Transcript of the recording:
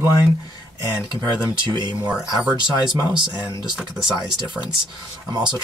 Line and compare them to a more average size mouse and just look at the size difference. I'm also